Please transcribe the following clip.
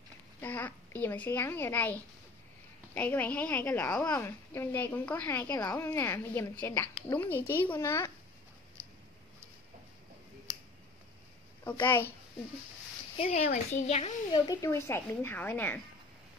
Đó, bây giờ mình sẽ gắn vô đây. Đây các bạn thấy hai cái lỗ không? Trong đây cũng có hai cái lỗ nữa nè. Bây giờ mình sẽ đặt đúng vị trí của nó. Ok. Tiếp theo mình sẽ gắn vô cái chui sạc điện thoại nè.